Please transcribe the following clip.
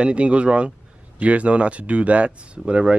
Anything goes wrong, you guys know not to do that. Whatever I